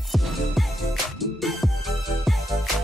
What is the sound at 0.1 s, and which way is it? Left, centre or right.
Music, centre.